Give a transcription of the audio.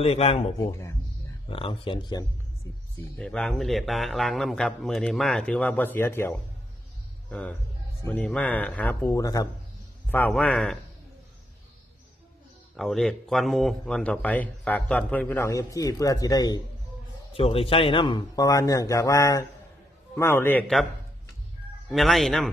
เลขล่างบ่ปู่ ล่าง ล่าง เอาเขียน เขียน 14 เลขล่าง มีเลขล่างนำครับ มื้อนี้มาถือว่าบ่เสียเที่ยว มื้อนี้มาหาปู่นะครับ ฟ้าวมาเอาเลขก่อนหมู่วันต่อไป ฝากต้อนเพื่อนพี่น้องเอฟซี เพื่อที่ได้โชคได้ชัยนำ เพราะว่าเนื่องจากว่ามาเอาเลขกับแม่ไล่นำ